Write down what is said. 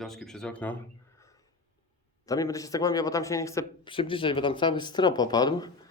Widoczki przez okno. Tam nie będę się zagłębiał, bo tam się nie chcę przybliżać, bo tam cały strop opadł.